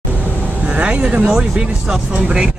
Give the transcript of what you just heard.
We rijden de mooie binnenstad van Breda.